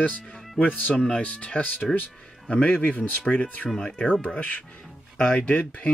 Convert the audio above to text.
This with some nice Testors. I may have even sprayed it through my airbrush. I did paint.